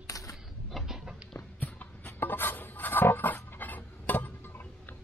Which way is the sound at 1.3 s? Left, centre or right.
Left.